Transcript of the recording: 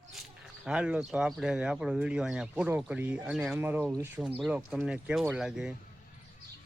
હાલો, તો આપણે હવે આપણો વિડીયો અહીંયા પૂરો કરીએ અને અમારો વિશ્વ બ્લોગ તમને કેવો લાગે?